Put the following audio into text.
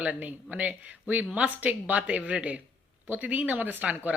নেই, মানে we must take bath everyday, প্রতিদিন আমাদের স্নান করা।